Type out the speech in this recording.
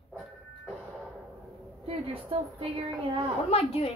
Dude, you're still figuring it out. What am I doing?